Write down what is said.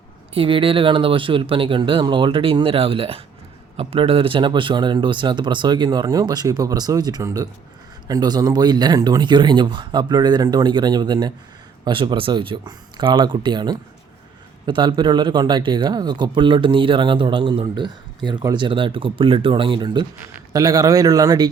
ഈ വീഡിയോയിൽ കാണുന്ന പശു വിൽപ്പനയ്ക്കുണ്ട്. നമ്മൾ ഓൾറെഡി ഇന്ന് രാവിലെ അപ്ലോഡ് ചെയ്തൊരു ചെനപ്പശുവാണ്. 2 ദിവസത്തിനകത്ത് പ്രസവിക്കുമെന്ന് പറഞ്ഞു. പശു ഇപ്പോൾ പ്രസവിച്ചിട്ടുണ്ട്. 2 ദിവസമൊന്നും പോയില്ല, 2 മണിക്കൂർ കഴിഞ്ഞപ്പോൾ അപ്ലോഡ് ചെയ്ത് 2 മണിക്കൂർ കഴിഞ്ഞപ്പോൾ തന്നെ പശു പ്രസവിച്ചു. കാളക്കുട്ടിയാണ്. ഇപ്പോൾ താല്പര്യമുള്ളവർ കോൺടാക്ട് ചെയ്യുക. കൊപ്പിളിലോട്ട് നീരിറങ്ങാൻ തുടങ്ങുന്നുണ്ട്. നീർക്കോൾ ചെറുതായിട്ട് കൊപ്പിളിലിട്ട് തുടങ്ങിയിട്ടുണ്ട്. നല്ല കറവയിലുള്ളതാണ്.